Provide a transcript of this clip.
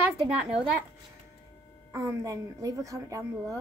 Guys did not know that, then leave a comment down below.